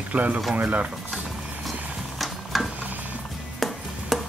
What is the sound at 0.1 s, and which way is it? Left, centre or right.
Speech, right.